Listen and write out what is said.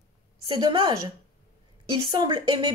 C'est dommage. Il semble aimer.